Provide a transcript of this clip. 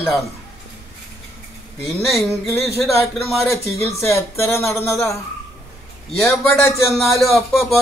പിന്നെ ഇംഗ്ലീഷ് ഡോക്ടർമാരെ ചികിത്സ എത്ര നടന്നതാ. എവിടെ ചെന്നാലും അപ്പൊ.